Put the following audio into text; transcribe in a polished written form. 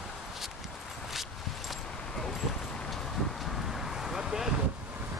Oh yeah. Not bad though.